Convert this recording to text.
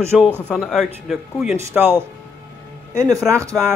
Gezogen vanuit de koeienstal in de vrachtwagen.